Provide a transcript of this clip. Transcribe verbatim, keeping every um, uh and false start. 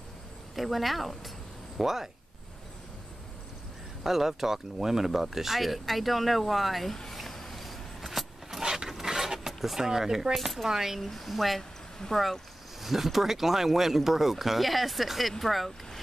They went out. Why? I love talking to women about this shit. I, I don't know why. Uh, the This thing right here. brake line went broke. The brake line went and broke, huh? Yes, it, it broke.